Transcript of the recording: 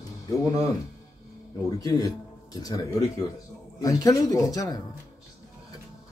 요거는 우리끼리 괜찮아요. 요렇게. 아니, 캘리도 괜찮아요.